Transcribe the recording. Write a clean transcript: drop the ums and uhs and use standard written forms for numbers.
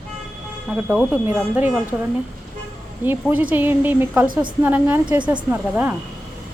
నాకు డౌట్, మీరందరూ ఇవాళ చూడండి ఈ పూజ చేయండి మీకు కలిసి వస్తుంది అనగానే చేసేస్తున్నారు కదా.